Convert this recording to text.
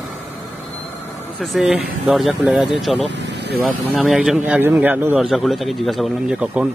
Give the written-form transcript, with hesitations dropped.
অবশেষে দরজা খুলে গেছে, চলো এবার। মানে আমি একজন গেল দরজা খুলে, তাকে জিজ্ঞাসা করলাম যে কখন।